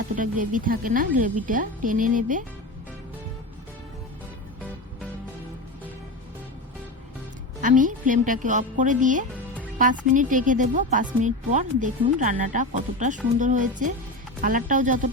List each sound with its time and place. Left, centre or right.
0.2 s a woman's voice: right
7.6 s a woman's voice: right